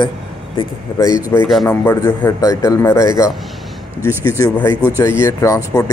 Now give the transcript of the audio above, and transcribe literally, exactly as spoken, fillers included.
ठीक है। रईस भाई का नंबर जो है टाइटल में रहेगा, जिस किसी भाई को चाहिए ट्रांसपोर्ट।